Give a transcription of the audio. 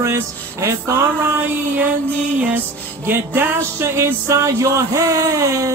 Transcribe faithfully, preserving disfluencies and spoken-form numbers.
S F R I N D S. Get that shit inside your head.